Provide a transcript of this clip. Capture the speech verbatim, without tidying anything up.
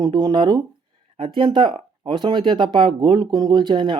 ఉంటూ ఉన్నారు. అత్యంత అవసరమైతే తప్ప గోల్డ్ కొనుగోలు చేయాలనే.